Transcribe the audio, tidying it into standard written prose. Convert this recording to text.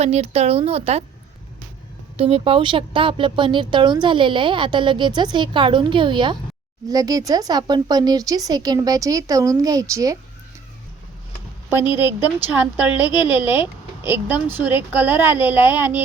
पनीर तळून होतात. तुम्ही पाहू शकता, आपलं पनीर तळून झालेलं आहे. आता लगेचच हे काढून घेऊया. लगेचच आपण पनीरची सेकंड बॅचही तळून घ्यायची आहे. पनीर एकदम छान तळले गेलेले आहे, एकदम सुरेख कलर आलेला आहे आणि.